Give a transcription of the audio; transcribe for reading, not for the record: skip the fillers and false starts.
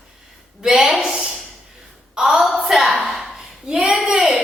5, 6, 7.